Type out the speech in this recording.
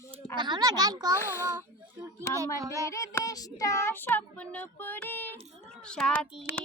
আমরা গান কম। আমাদের দেশটা স্বপ্নপুরী, সাথী।